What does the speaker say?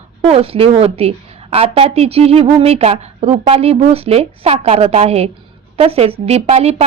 पोहोचली होती. आता तिची ही भूमिका रुपाली भोसले साकारत आहे. तसेच दीपाली.